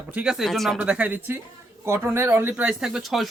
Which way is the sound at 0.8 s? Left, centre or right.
Centre.